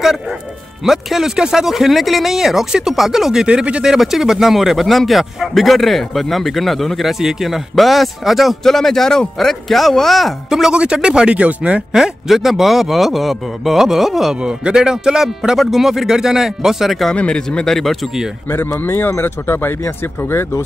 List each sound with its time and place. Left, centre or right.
0.0 s speech: centre
3.4 s speech: right
3.8 s speech: centre
10.7 s speech: centre
11.9 s speech: centre
14.3 s speech: centre
17.1 s speech: centre
17.7 s speech: centre
18.9 s speech: left